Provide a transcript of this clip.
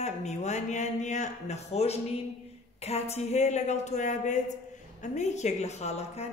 میوانیان نییە، نەخۆش نین، کاتی هەیە لەگەڵ تۆیا بێت. ئەمە یەکێک لە خاڵەکان.